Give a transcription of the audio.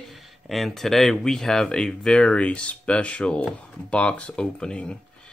And today we have a very special box opening.